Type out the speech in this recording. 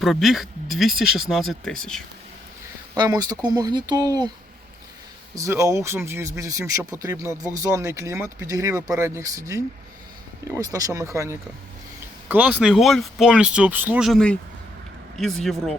Пробіг 216 тисяч. Маємо ось таку магнітолу з ауксом, з USB, з усім, що потрібно, двохзонний клімат, підігріви передніх сидінь. І ось наша механіка. Класний гольф, повністю обслужений із Європи.